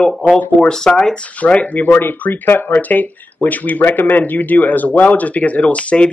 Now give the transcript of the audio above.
All four sides, right? We've already pre-cut our tape, which we recommend you do as well, just because it'll save